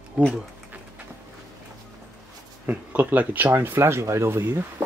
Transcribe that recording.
Hoover. Got like a giant flashlight over here.